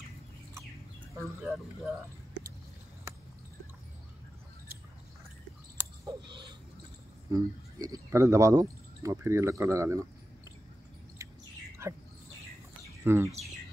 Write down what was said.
रुक जा, रुक जा। पहले दबा दो और फिर ये लक्कड़ लगा देना। हट।